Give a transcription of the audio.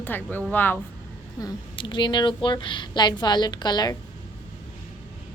থাকবে। ওয়াও, গ্রিনের উপর light violet colour.